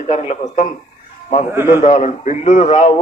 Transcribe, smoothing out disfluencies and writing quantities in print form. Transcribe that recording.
అధికారంలోకి వస్తాం, మాకు బిల్లులు రావాలని. బిల్లులు రావు.